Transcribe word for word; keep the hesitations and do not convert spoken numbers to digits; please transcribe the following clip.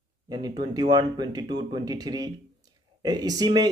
यानी twenty one, twenty two, twenty three, इसी में।